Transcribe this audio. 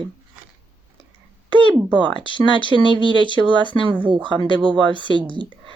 Ти бач, наче не вірячи власним вухам, дивувався дід.